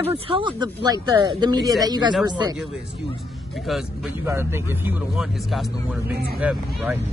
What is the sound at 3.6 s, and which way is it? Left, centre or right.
A man's voice, centre.